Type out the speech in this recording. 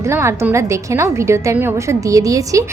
দিলাম। আর তোমরা দেখে নাও, ভিডিওতে আমি অবশ্য দিয়ে দিয়েছি।